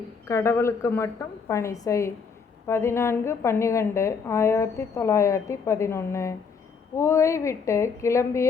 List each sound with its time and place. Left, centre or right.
0.3 s a woman's voice: centre